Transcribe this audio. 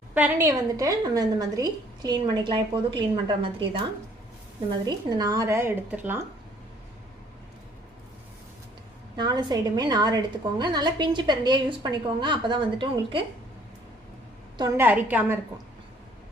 பிரண்டையை வந்துட்டு நம்ம இந்த மாதிரி க்ளீன் பண்ணிக்கலாம். எப்போதும் க்ளீன் பண்ணுற மாதிரி தான். இந்த மாதிரி இந்த நாரை எடுத்துடலாம். நாலு சைடுமே நார் எடுத்துக்கோங்க. நல்லா பிஞ்சு பிரண்டையாக யூஸ் பண்ணிக்கோங்க. அப்போ தான் வந்துட்டு உங்களுக்கு தொண்டை அரிக்காமல் இருக்கும்.